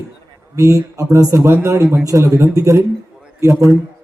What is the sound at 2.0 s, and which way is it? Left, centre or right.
A man's voice, right.